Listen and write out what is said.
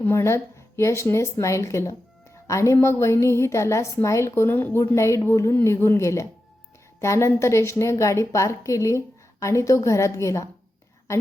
म्हणत यशने स्माईल केलं आणि मग वहिनीही त्याला स्माईल करून गुड नाईट बोलून निघून गेल्या. त्यानंतर यशने गाडी पार्क केली आणि तो घरात गेला. आणि.